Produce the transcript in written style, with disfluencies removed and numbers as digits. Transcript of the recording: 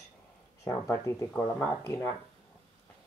Siamo partiti con la macchina.